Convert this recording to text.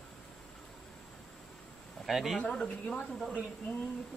Makanya di Masalah udah gini banget, udah gini. Gitu.